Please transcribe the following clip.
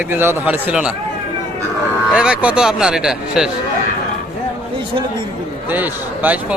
একদিন যাওয়া হাড় ছিল না। এই ভাই, কত আপনার এটা শেষ? 23 হলে বিক্রি। 23, 22।